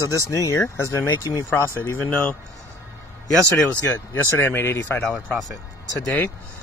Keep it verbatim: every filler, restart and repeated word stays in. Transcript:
So this new year has been making me profit, even though yesterday was good. Yesterday I made eighty-five dollar profit. Today,